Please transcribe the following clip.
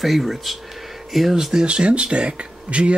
Favorites is this Instek GS.